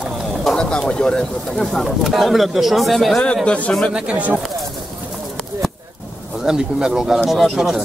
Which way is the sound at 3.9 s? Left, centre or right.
Centre.